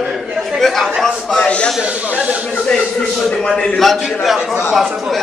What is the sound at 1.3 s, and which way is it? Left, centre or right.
Speech, left.